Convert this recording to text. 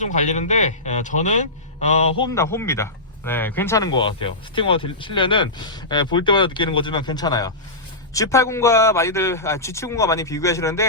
좀 갈리는데 저는 호입니다. 네, 괜찮은 것 같아요. 스팅어 실내는 볼 때마다 느끼는 거지만 괜찮아요. G80과 G70과 많이 비교하시는데.